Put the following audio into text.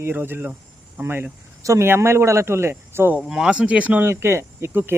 ఈ రోజుల్లో అమ్మాయిలు. సో మీ అమ్మాయిలు కూడా అలాంటి వాళ్ళే. సో మోసం చేసిన వాళ్ళకే ఎక్కువ.